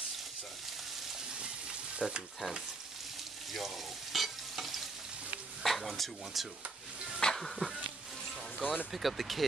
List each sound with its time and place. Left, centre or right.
2.0 s frying: centre
3.5 s frying: centre
5.6 s speech: centre
8.5 s speech: centre
8.9 s speech: centre